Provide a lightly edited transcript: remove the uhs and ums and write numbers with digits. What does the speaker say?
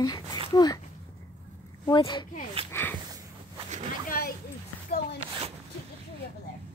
What? Okay. My guy is going to the tree over there.